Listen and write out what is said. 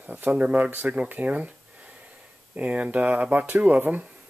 A Thundermug signal cannon. And I bought two of them.